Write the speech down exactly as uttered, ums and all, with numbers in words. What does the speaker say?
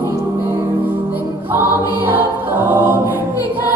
Then call me up, call me, because.